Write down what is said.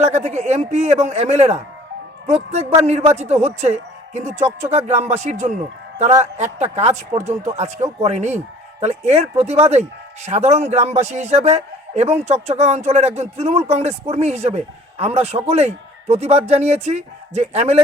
এলাকা থেকে এমপি এবং এমএলএরা প্রত্যেকবার নির্বাচিত হচ্ছে, কিন্তু চকচকা গ্রামবাসীর জন্য তারা একটা কাজ পর্যন্ত আজকেও করেনি। তাহলে এর প্রতিবাদেই সাধারণ গ্রামবাসী হিসেবে এবং চকচকা অঞ্চলের একজন তৃণমূল কংগ্রেস কর্মী হিসেবে আমরা সকলেই প্রতিবাদ জানিয়েছি যে এমএলএ।